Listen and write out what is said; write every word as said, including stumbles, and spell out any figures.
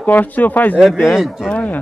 Corte o senhor faz É vinte, é? vinte. Olha.